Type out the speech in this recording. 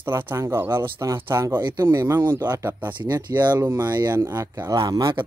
Setelah cangkok. Kalau setengah cangkok itu memang untuk adaptasinya dia lumayan agak lama.